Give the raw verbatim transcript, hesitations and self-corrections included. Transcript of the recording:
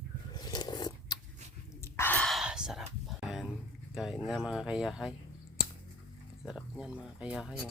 Ah, sarap. Ayan, kain na mga kayahay. Sarap niyan mga kayahay. Oh.